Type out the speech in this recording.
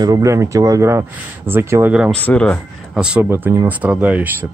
Рублями килограмм за килограмм сыра особо-то не настрадаешься.